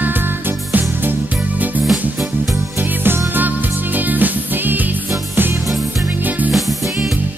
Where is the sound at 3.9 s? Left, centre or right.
Right.